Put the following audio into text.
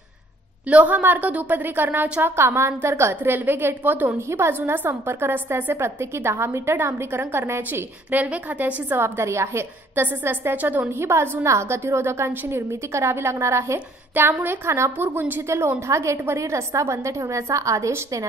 लोहमार्ग दुपदरीकरणाच्या कामाअंतर्गत railway gate व दोन्ही बाजूंना संपर्क रस्त्याचे प्रत्येकी 10 मीटर डांबरीकरण करण्याची रेल्वे खात्याची जबाबदारी आहे. तसेच रस्त्याच्या दोन्ही बाजूंना गतिरोधकांची निर्मिती करावी लागणार आहे. त्यामुळे खानापूर गुंजी ते लोंढा गेटवरील रस्ता बंद ठेवण्याचा आदेश देण्यात.